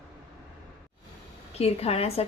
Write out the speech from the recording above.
खीर खाण्यासाठी.